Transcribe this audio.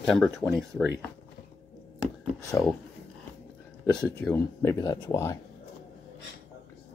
September 23. So this is June. Maybe that's why.